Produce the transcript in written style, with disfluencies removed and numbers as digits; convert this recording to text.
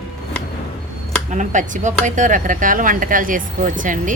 మనం పచ్చి బొప్పాయితో రకరకాల వంటకాలు చేసుకోవచ్చండి.